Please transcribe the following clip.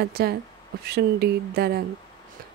Cachar, option D Darrang.